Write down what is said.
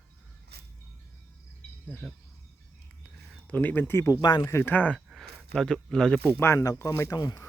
นะครับ ตรงนี้เป็นที่ปลูกบ้านคือถ้า เราจะปลูกบ้านเราก็ไม่ต้อง